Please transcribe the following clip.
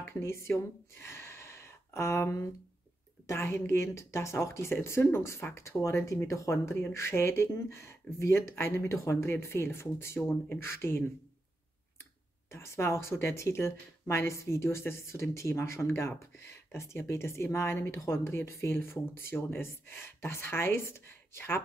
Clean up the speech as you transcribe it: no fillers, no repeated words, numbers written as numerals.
Magnesium. Dahingehend, dass auch diese Entzündungsfaktoren die Mitochondrien schädigen, wird eine Mitochondrienfehlfunktion entstehen. Das war auch so der Titel meines Videos, das es zu dem Thema schon gab, dass Diabetes immer eine Mitochondrienfehlfunktion ist. Das heißt, ich habe